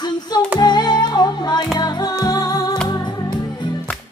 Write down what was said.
가슴 속 내 엄마야.